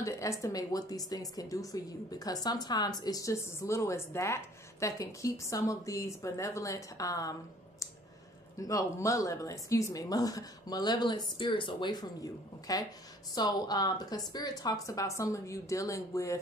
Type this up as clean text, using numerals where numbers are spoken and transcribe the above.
Underestimate what these things can do for you, because sometimes it's just as little as that that can keep some of these benevolent, malevolent, excuse me, malevolent spirits away from you. Okay, so because spirit talks about some of you dealing with